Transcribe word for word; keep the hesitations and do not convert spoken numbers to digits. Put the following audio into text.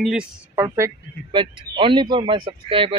English perfect, but only for my subscriber.